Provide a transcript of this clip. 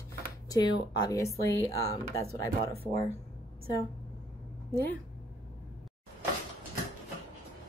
too, obviously. That's what I bought it for. So, yeah.